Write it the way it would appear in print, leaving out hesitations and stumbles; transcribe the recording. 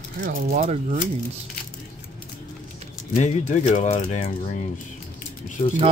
I got a lot of greens. Yeah, you did get a lot of damn greens.